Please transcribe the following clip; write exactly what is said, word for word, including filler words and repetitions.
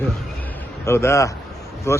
ಹೌದಾ?